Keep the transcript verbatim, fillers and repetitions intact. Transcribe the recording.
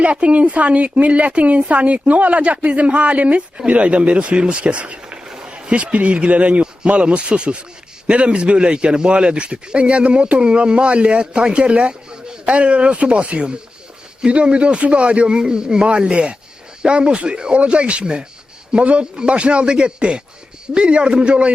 Milletin insanıyık, milletin insanıyık. Ne olacak bizim halimiz? Bir aydan beri suyumuz kesik. Hiçbir ilgilenen yok. Malımız susuz. Neden biz böyleyik yani bu hale düştük? Ben kendi motorumla mahalleye tankerle en öne su basıyorum. Bidon bidon su daha diyorum mahalleye. Yani bu su- olacak iş mi? Mazot başına aldı gitti. Bir yardımcı olan